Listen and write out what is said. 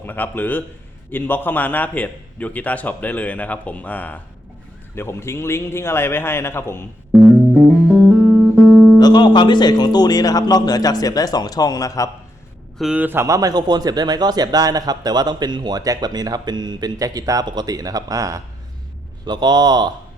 นะครับ หรือ inbox เข้ามาหน้าเพจโยกิต้าช็อปได้เลยนะครับผม เดี๋ยวผมทิ้งลิงก์ทิ้งอะไรไว้ให้นะครับผม แล้วก็ความพิเศษของตู้นี้นะครับ นอกเหนือจากเสียบได้ 2 ช่องนะครับ คือถามว่าไมโครโฟนเสียบได้ไหมก็เสียบได้นะครับ แต่ว่าต้องเป็นหัวแจ็คแบบนี้นะครับ เป็นแจ็คกีตาร์ปกตินะครับ แล้วก็